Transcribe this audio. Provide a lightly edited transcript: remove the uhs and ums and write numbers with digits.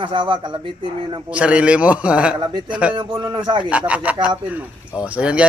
Asawa, kalabitin mo yun ng puno. Sarili mo. Kalabitin mo yun ng puno ng saging, tapos yakapin mo. Oh, so yun guys.